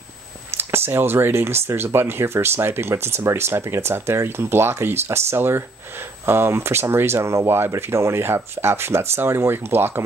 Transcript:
Sales ratings, there's a button here for sniping, but since I'm already sniping it, it's not there. You can block a seller for some reason, I don't know why, but if you don't want to have apps from that seller anymore, you can block them.